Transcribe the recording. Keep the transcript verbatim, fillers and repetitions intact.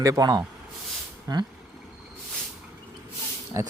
പോണോ? ഉം? എത്ര?